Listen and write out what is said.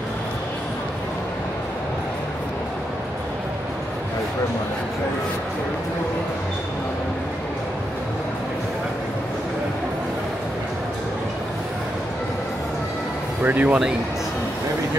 Where do you want to eat?